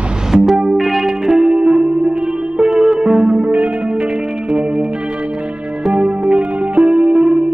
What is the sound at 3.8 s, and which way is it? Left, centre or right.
Music, right.